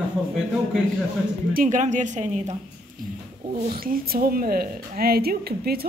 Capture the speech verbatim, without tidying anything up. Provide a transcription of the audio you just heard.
ستين غرام ديال سنيده، وخلطتهم عادي وكبيتهم.